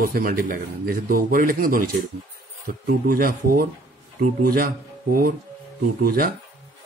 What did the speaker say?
से मल्टीप्लाई करना, जैसे दो ऊपर भी लिखेंगे, दो नीचे लिखेंगे, तो 2 2 जा 4, 2 2 जा 4, 2 2 जा।